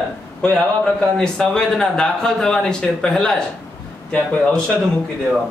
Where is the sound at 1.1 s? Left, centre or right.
Centre.